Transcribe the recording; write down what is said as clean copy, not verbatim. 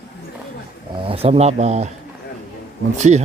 สำหรับบัญชี